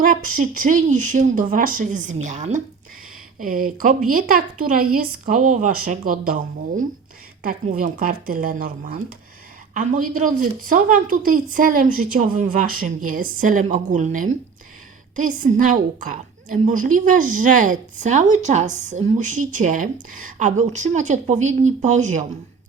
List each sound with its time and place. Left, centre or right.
0.0 s a woman's voice: right